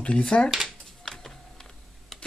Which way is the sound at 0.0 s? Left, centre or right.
Centre.